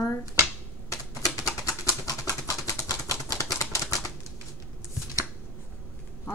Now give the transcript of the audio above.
Card.